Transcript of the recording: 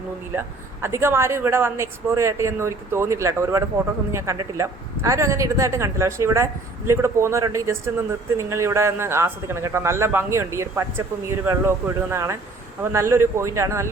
തോന്നിയില്ല. അധികം ആരും ഇവിടെ വന്ന് എക്സ്പ്ലോർ ചെയ്യായിട്ട് എന്ന് എനിക്ക് തോന്നിയിട്ടില്ല കേട്ടോ. ഒരുപാട് ഫോട്ടോസൊന്നും ഞാൻ കണ്ടിട്ടില്ല, ആരും അങ്ങനെ ഇടുന്നതായിട്ട് കണ്ടിട്ടില്ല. പക്ഷേ ഇവിടെ ഇതിൽ കൂടെ പോകുന്നവരുണ്ടെങ്കിൽ ജസ്റ്റ് ഒന്ന് നിർത്തി നിങ്ങൾ ഇവിടെ ഒന്ന് ആസ്വദിക്കണം കേട്ടോ. നല്ല ഭംഗിയുണ്ട് ഈ ഒരു പച്ചപ്പും ഈ ഒരു വെള്ളമൊക്കെ ഒഴുകുന്നതാണ്. അപ്പോൾ നല്ലൊരു പോയിന്റാണ്.